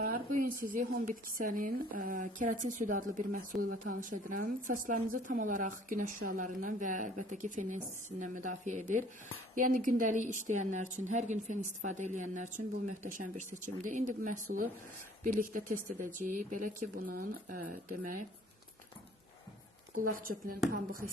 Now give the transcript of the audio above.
Bu gün sizi Home Bitkisəlin keratin südü adlı bir məhsulu ilə tanış edirəm. Saçlarınızı tam olaraq günəş şüalarından və əlbəttə ki, fenin istisindən müdafiə edir. Yəni gündəlik işləyənlər üçün, hər gün fen istifadə edənlər üçün bu möhtəşəm bir seçimdir. İndi bu məhsulu birlikdə test edəcəyik. Belə ki, bunun demək qulaq çöpünün pambıq.